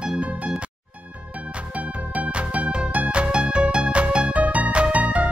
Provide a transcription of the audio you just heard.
(no speech)